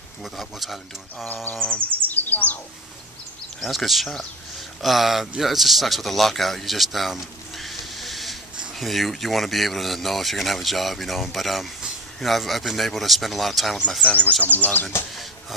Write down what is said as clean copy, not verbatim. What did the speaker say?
What's Highland doing? Wow. That's a good shot. Yeah, it just sucks with the lockout. You just you want to be able to know if you're gonna have a job, you know. But I've been able to spend a lot of time with my family, which I'm loving.